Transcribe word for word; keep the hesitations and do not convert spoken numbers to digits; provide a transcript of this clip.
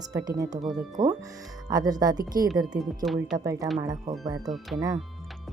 ಪಟ್ಟಿನೇ ತೊಗೋಬೇಕು. ಅದ್ರದ್ದು ಅದಕ್ಕೆ, ಇದ್ರದ್ದು ಇದಕ್ಕೆ ಉಲ್ಟಾ ಪಲ್ಟಾ ಮಾಡೋಕ್ಕೆ ಹೋಗಬಾರ್ದು, ಓಕೆನಾ?